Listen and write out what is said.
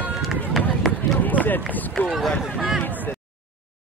He said school record. He needs to.